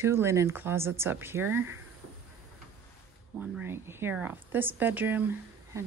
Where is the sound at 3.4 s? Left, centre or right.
Centre.